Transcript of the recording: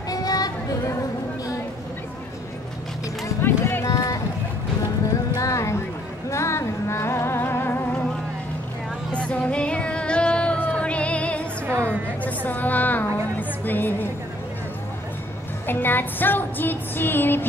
And I told you to be.